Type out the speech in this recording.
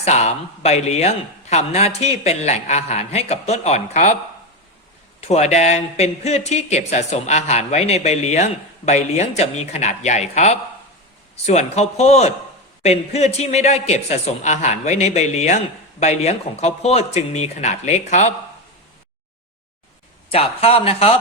3. ใบเลี้ยงทำหน้าที่เป็นแหล่งอาหารให้กับต้นอ่อนครับ ถั่วแดงเป็นพืชที่เก็บสะสมอาหารไว้ในใบเลี้ยง ใบเลี้ยงจะมีขนาดใหญ่ครับ ส่วนข้าวโพดเป็นพืชที่ไม่ได้เก็บสะสมอาหารไว้ในใบเลี้ยง ใบเลี้ยงของข้าวโพดจึงมีขนาดเล็กครับ จากภาพนะครับ